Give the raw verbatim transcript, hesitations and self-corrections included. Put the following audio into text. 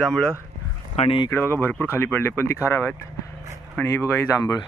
जांभळं आणि इकडे बघा भरपूर खाली पडले, पण ती खराब आहेत. आणि ही बघा ही जांभूळ.